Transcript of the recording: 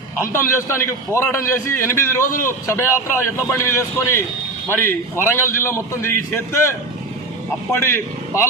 అంతం చేస్తానికి పోరాటం చేసి 8 రోజులు శబయాత్ర ఎడ్ల బండి మీద వేసుకొని మరి వరంగల్ జిల్లా మొత్తం తిరిగి చేస్తే అప్పటి పాల.